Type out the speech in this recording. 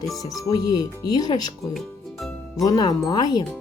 Своєю іграшкою, вона має.